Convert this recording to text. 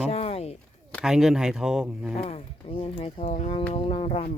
ใช่ หายเงินหายทองนะฮะ ค่ะหายเงินหายทองนางลงนางรำ